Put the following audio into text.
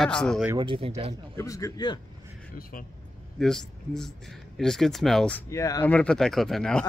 Absolutely. What do you think, Dad? It was good. Yeah. It was fun. It just good smells. Yeah. I'm going to put that clip in now.